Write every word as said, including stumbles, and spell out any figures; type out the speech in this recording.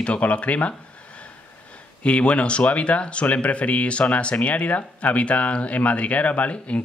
Color crema. Y bueno, su hábitat suelen preferir zonas semiáridas, habitan en madrigueras, ¿vale?